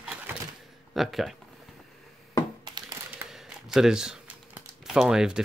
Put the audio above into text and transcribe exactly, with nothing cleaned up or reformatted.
Okay, so there's five different.